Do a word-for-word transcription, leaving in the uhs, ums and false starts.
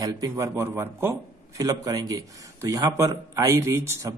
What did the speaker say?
Helping verb और verb को fill up करेंगे। तो यहाँ पर I reach.